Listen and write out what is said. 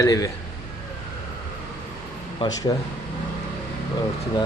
Evi. Başka? Örtüler.